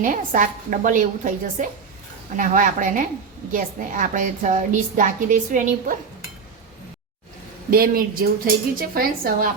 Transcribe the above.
ને શાક ડબલ એવું થઈ જશે. અને હવે આપણે એને ગેસને આપણે ડીશ ઢાંકી દઈશું એની ઉપર. 2 મિનિટ જેવું થઈ ગયું છે ફ્રેન્ડ્સ. હવે.